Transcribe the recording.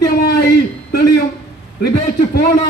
കൃത്യമായി തെളിയും. റിബേഷ് ഫോൺ.